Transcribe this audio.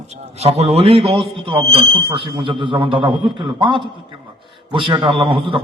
সকল অলি গৌস কুতুব আবদাল ফুরফুরা শিব মুজাদ্দিদ জামান দাদা হুজুর কেবলা, পাঁচ হুজুর কেবলা, বসিরহাট আল্লামা হুজুর।